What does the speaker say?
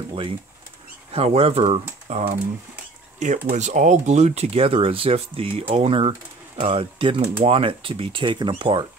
However, it was all glued together as if the owner didn't want it to be taken apart.